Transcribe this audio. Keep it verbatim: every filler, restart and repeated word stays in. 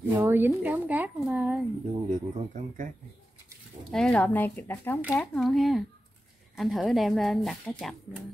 Rồi dính cám cát không ơi. Vô được con cám cát. Đây lộp này đặt cám cát ngon ha. Anh thử đem lên đặt cá chập rồi.